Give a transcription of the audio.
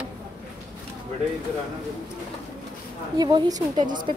ये वही सूट है जिस पे।